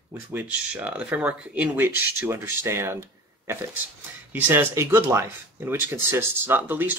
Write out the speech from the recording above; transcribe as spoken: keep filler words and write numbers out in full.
with which, uh, the framework in which to understand ethics. He says, a good life, in which consists not the least